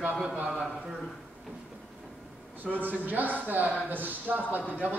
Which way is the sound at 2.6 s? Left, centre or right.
Right.